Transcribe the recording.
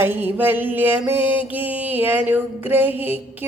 കൈവല്യമേകി അനുഗ്രഹിക്കും.